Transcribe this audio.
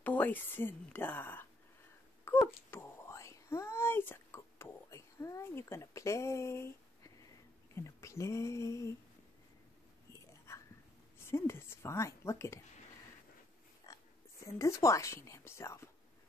Boy, Cinda. Good boy. Huh? He's a good boy. Huh? You gonna play? You gonna play? Yeah. Cinda's fine. Look at him. Cinda's washing himself.